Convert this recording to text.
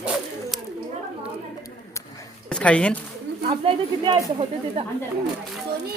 खाईन. आपल्या इथे किती आहेत होते तिथं?